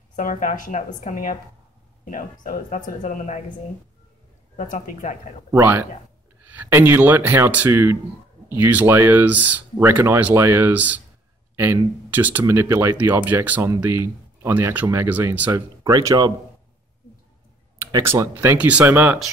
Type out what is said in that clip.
summer fashion that was coming up, so that's what it said on the magazine. That's not the exact title. Right. Yeah. And you learnt how to use layers, recognize layers, and just to manipulate the objects on the actual magazine. So great job. Excellent. Thank you so much.